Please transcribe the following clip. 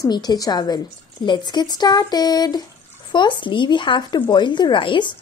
Meethe Chawal. Let's get started. Firstly, we have to boil the rice.